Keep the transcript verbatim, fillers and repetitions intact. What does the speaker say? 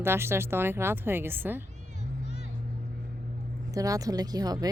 আসতে আসতে অনেক রাত হয়ে গেছে। তো রাত হলে কি হবে?